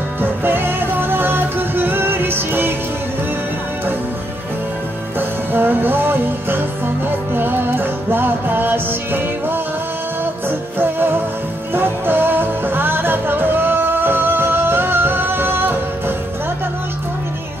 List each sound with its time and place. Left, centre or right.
0.2 s music: right
5.5 s music: right
10.8 s music: right